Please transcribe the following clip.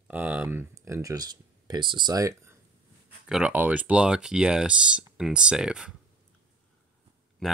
And just paste the site. Go to always block, yes, and save.